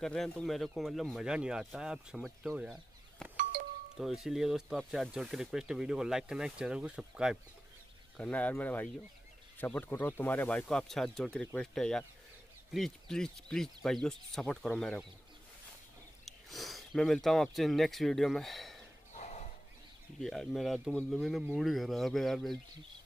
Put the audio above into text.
कर रहे हैं तो मेरे को मतलब मज़ा नहीं आता है, आप समझते हो यार। तो इसीलिए दोस्तों आपसे हाथ जोड़ के रिक्वेस्ट है, वीडियो को लाइक करना है, चैनल को सब्सक्राइब करना है यार मेरे भाइयों, सपोर्ट करो तुम्हारे भाई को, आपसे हाथ जोड़ के रिक्वेस्ट है यार, please please please भाइयों सपोर्ट करो मेरे को। मैं मिलता हूँ आपसे नेक्स्ट वीडियो में। यार मेरा तो मतलब है ना मूड ख़राब है यार भाई।